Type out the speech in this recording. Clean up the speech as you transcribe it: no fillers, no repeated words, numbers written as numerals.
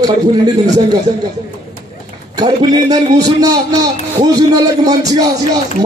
కడుపు నిండి నిజంగా కడుపు నిందని కూర్చున్న వాళ్ళకి మంచిగా.